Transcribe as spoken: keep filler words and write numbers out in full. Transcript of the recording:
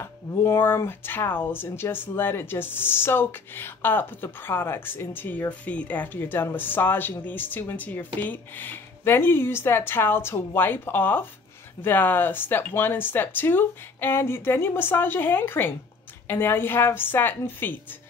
Warm towels and just let it just soak up the products into your feet after you're done massaging these two into your feet. Then you use that towel to wipe off the step one and step two, and you, then you massage your hand cream. And now you have satin feet.